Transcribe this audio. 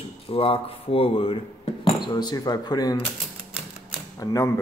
Lock forward. So let's see if I put in a number.